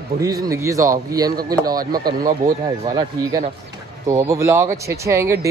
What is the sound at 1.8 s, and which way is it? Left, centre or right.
Speech, right.